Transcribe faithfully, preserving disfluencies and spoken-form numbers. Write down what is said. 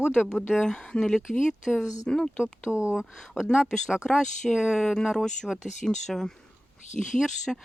Буде, буде неліквід. Ну, тобто одна пішла краще нарощуватись, інша гірше.